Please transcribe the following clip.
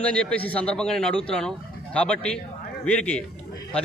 అని చెప్పేసి ఈ సందర్భంగా నేను అడుగుతున్నాను. కాబట్టి వీరికి